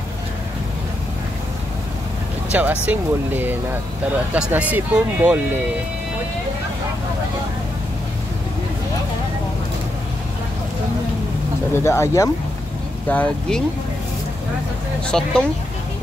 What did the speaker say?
Kecap asing boleh, nak taruh atas nasi pun boleh. So, ada ayam, daging, sotong.